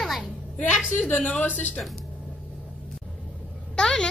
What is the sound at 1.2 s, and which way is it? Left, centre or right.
Speech, left.